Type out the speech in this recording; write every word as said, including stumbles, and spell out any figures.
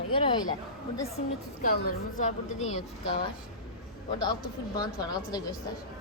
Göre öyle. Burada simli tutkallarımız var. Burada da yine tutkal var. Orada altta full bant var. Altı da göster.